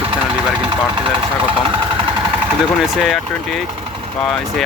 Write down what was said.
Channel evergreen পাওয়ার টিলারে স্বাগতম। তো দেখুন, এসে R28 বা এসে।